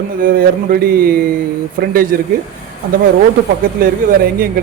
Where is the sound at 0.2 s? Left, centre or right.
Right.